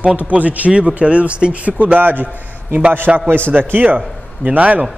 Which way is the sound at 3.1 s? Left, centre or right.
Right.